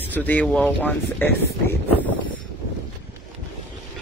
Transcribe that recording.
Today were once estates.